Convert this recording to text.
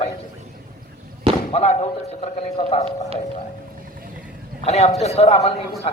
पाहिजे. मला आठवतं, चित्रकलेचा तास असायचा आणि आमचे सर आम्हाला नेहमी.